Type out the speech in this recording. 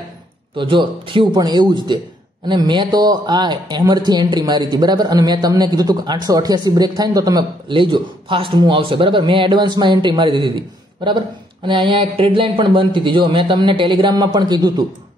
તો જો થયું પણ એવું જ તે. અને મેં તો આ હેમરથી એન્ટ્રી મારી હતી, બરાબર? અને મેં તમને કીધું હતું કે 888 બ્રેક થાય ને તો તમે લેજો, ફાસ્ટ મૂવ આવશે, બરાબર? મેં એડવાન્સમાં એન્ટ્રી મારી દીધી હતી, બરાબર? અને અહીંયા એક ટ્રેડ લાઇન પણ બનતી હતી. જો મેં તમને ટેલિગ્રામમાં પણ કીધું હતું.